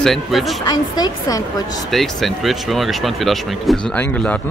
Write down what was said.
Sandwich. Das ist ein Steak-Sandwich. Steak-Sandwich. Bin mal gespannt, wie das schmeckt. Wir sind eingeladen.